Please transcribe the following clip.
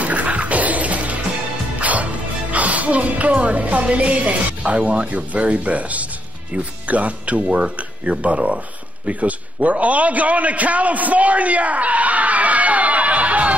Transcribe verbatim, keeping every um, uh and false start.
Oh, God, I can't believe it. I want your very best. You've got to work your butt off because we're all going to California!